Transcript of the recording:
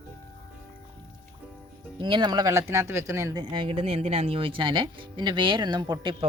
ഇങ്ങനെ നമ്മൾ വെള്ളത്തിനകത്ത് വെക്കുന്ന ഇടുന്ന എന്തിനാണെന്ന് ചോദിച്ചാൽ ഇതിൻ്റെ വേരൊന്നും.